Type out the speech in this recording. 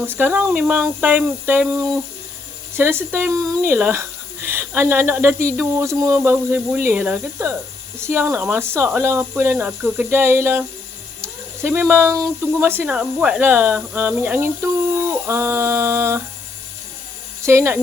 Sekarang memang time saya rasa time ni lah, anak-anak dah tidur semua baru saya boleh lah. Kata siang nak masak lah, apa lah, nak ke kedai lah. Saya memang tunggu masa nak buat lah. Minyak angin tu saya nak.